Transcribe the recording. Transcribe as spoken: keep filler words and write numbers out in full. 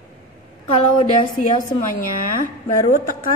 Kalau udah siap semuanya, baru tekan.